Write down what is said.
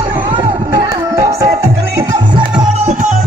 जब से तकनी तब से।